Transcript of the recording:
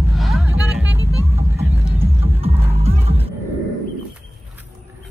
You got a candy thing?